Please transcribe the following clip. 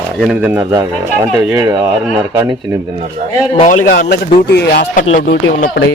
8:30 దాకా, అంటే 7, 6:30 కాడి నుంచి 8:30 దాకా. మామూలుగా అన్నకి డ్యూటీ హాస్పిటల్లో డ్యూటీ ఉన్నప్పుడు.